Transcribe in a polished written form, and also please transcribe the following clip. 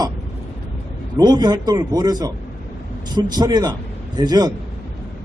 로비 활동을 벌여서 춘천이나 대전,